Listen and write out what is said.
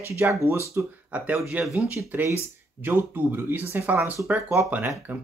De agosto até o dia 23 de outubro. Isso sem falar na Supercopa, né?